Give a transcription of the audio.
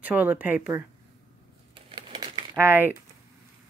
Toilet paper. All right.